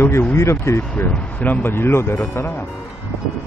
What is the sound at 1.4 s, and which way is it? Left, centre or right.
Speech, left.